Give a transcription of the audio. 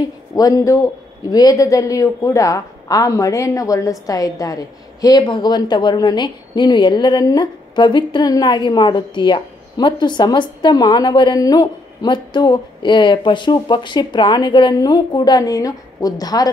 ಒಂದು ವೇದದಲ್ಲಿಯೂ ಕೂಡ ಆ ಮಳೆಯನ್ನು ವರ್ಣಿಸ್ತಾ ಇದ್ದಾರೆ. ಹೇ ಭಗವಂತ ವರುಣನೇ, ನೀನು ಎಲ್ಲರನ್ನ ಪವಿತ್ರನಾಗಿ ಮಾಡುತ್ತೀಯ ಮತ್ತು ಸಮಸ್ತ ಮಾನವರನ್ನು ಮತ್ತು ಪಶು ಪಕ್ಷಿ ಪ್ರಾಣಿಗಳನ್ನೂ ಕೂಡ ನೀನು ಉದ್ಧಾರ.